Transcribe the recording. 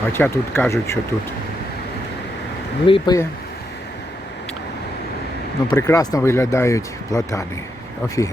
Хоча тут кажуть, що тут липи. Ну, прекрасно виглядають платани. Офігенно.